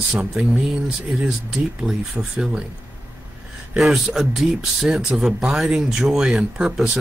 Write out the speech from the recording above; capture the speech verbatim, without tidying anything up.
Something means it is deeply fulfilling. There's a deep sense of abiding joy and purpose.